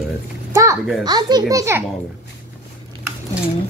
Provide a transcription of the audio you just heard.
Stop. I'll take They're getting picture. Smaller.